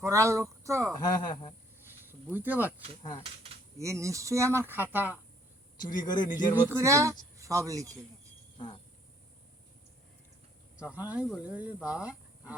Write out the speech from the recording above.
করার লোক তো হ্যাঁ হ্যাঁ হ্যাঁ বুঝতে পারছে, এ নিশ্চয়ই আমার খাতা চুরি করে নিজের মতো চুরি করে শিখে নিয়েছে। সব লিখে গেছে। তখন আমি বলি, বাবা।